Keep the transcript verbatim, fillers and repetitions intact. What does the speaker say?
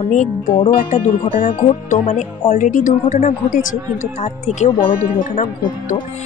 অনেক বড় একটা দুর্ঘটনা ঘটতো, মানে অলরেডি দুর্ঘটনা ঘটেছে, কিন্তু তার থেকেও বড় দুর্ঘটনা ঘটতো।